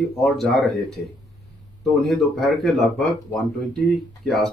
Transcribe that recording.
ओर जा रहे थे, तो उन्हें दोपहर के लगभग 1:20 के आस।